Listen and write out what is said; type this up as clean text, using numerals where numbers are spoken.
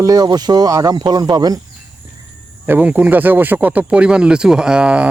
অবশ্য আগাম ফলন পাবেন এবং কোন গাছে অবশ্য কত পরিমাণ লিচু।